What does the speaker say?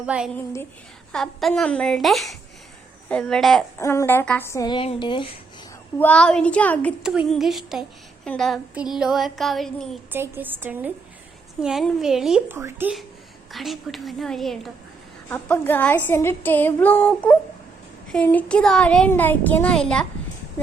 പറയുന്നുണ്ട്. അപ്പം നമ്മളുടെ ഇവിടെ നമ്മുടെ കസേരയുണ്ട്. വാ, എനിക്ക് അകത്ത് ഭയങ്കര ഇഷ്ടമായി. എന്താ പില്ലോ ഒക്കെ അവർ നീറ്റാക്കി വെച്ചിട്ടുണ്ട്. ഞാൻ വെളിയിൽ പോയിട്ട് കടയിൽ പോയിട്ട് വന്ന വഴി കേട്ടോ. അപ്പം ഗായ്സ്, എന്റെ ടേബിൾ നോക്കൂ. എനിക്കിതാരെ ഉണ്ടാക്കിയെന്നായില്ല.